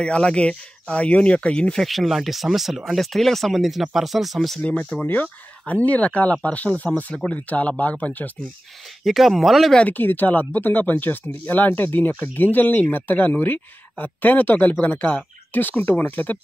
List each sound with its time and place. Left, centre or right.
0.0 s speech: left
1.8 s speech: centre
4.6 s speech: left
9.0 s speech: centre
9.8 s speech: left